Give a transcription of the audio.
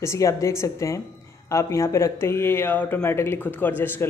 जैसे कि आप देख सकते हैं, आप यहाँ पे रखते ही ये ऑटोमेटिकली खुद को एडजस्ट कर।